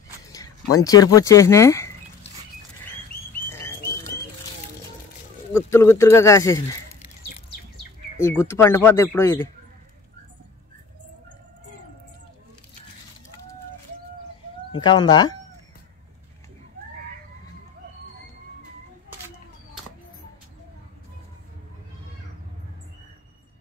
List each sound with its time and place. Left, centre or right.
0.8 s speech: centre
3.4 s frog: centre
5.5 s speech: centre
8.2 s speech: centre
14.7 s speech: centre